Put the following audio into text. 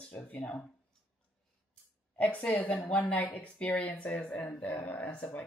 Of, you know, exes and one night experiences and stuff like.